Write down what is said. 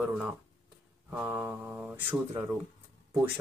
Varuna, ಶೂದ್ರರು, ಪೂಷ.